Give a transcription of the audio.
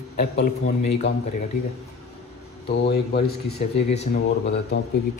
Apple phone में ही काम करेगा, ठीक है। तो एक बार इसकी स्पेसिफिकेशन और बताता हूँ आपको कि।